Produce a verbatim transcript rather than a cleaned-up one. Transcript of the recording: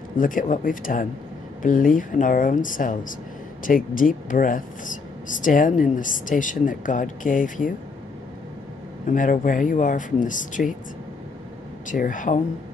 Look at what we've done. Believe in our own selves. Take deep breaths. Stand in the station that God gave you, no matter where you are, from the streets to your home.